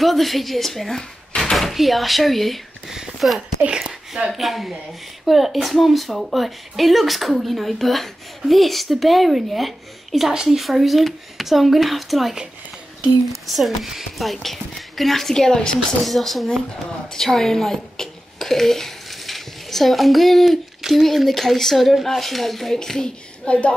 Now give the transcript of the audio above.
Got the fidget spinner. Here, I'll show you. But it, Don't blame me. Well, it's Mom's fault. It looks cool, you know, but this, the bearing, yeah, is actually frozen. So I'm gonna have to like do some, like, gonna have to get like some scissors or something to try and like cut it. So I'm gonna do it in the case so I don't actually like break the.